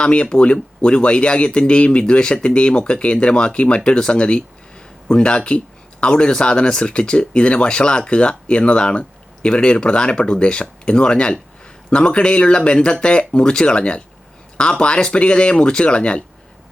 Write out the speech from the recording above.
സ്വാമിയെപ്പോലും ഒരു വൈരാഗ്യത്തിന്റെയും വിദ്വേഷത്തിന്റെയും ഒക്കെ കേന്ദ്രമാക്കി മറ്റൊരു സംഗതി ഉണ്ടാക്കി അവിടെ ഒരു സാധനം സൃഷ്ടിച്ച് ഇതിനെ വഷളാക്കുക എന്നതാണ് ഇവരുടെ ഒരു പ്രധാനപ്പെട്ട ഉദ്ദേശം. എന്ന് പറഞ്ഞാൽ നമുക്കിടയിലുള്ള ബന്ധത്തെ മുറിച്ചു കളഞ്ഞാൽ, ആ പാരസ്പരികതയെ മുറിച്ചു കളഞ്ഞാൽ.